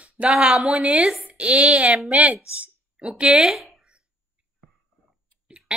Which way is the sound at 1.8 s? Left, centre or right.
Centre.